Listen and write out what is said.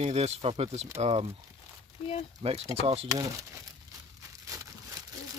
Any of this if I put this Yeah. Mexican sausage in it?